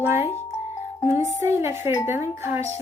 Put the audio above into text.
Olay, Munise ile Feride'nin karşı.